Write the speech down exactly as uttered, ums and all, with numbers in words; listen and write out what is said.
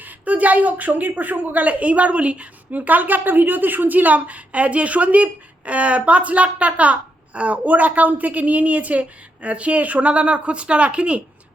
তো যাই হোক, সঙ্গীর প্রসঙ্গ গেলে। এইবার বলি, কালকে একটা ভিডিওতে শুনছিলাম যে সন্দীপ পাঁচ লাখ টাকা ওর অ্যাকাউন্ট থেকে নিয়ে নিয়েছে, সে সোনাদানার খোঁজটা রাখেনি।